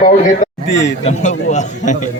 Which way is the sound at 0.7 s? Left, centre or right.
Left.